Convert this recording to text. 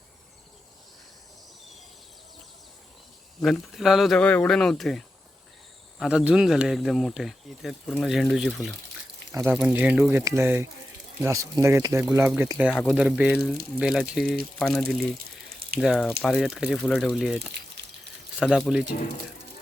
गणपतीला आलो तेव्हा एवढे नव्हते, आता जून झाले एकदम मोठे. इथे आहेत पूर्ण झेंडूची फुलं. आता आपण झेंडू घेतलं आहे, जास्वंद घेतलं आहे, गुलाब घेतलं आहे. अगोदर बेलाची पानं दिली, पारिजातकाची फुलं ठेवली आहेत, सदाफुलीची आहेत.